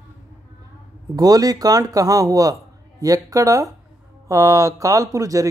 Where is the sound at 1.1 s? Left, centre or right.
Right.